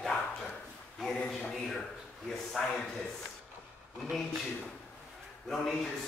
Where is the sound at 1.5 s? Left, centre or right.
Centre.